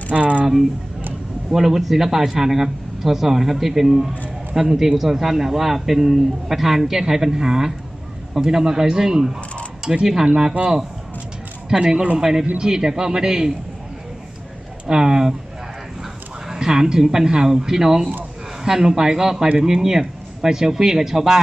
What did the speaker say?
วรวุฒิศิลปอาชานะครับทศนะครับที่เป็นรัฐมนตรีกระทรวงทรัพย์นะว่าเป็นประธานแก้ไขปัญหา ของพี่น้องบางกลอยซึ่ง โดยที่ผ่านมาก็ ท่านเองก็ลงไปในพื้นที่แต่ก็ไม่ได้ ถามถึงปัญหาพี่น้องท่านลงไปก็ไปแบบเงียบๆไปเซลฟี่กับชาวบ้าน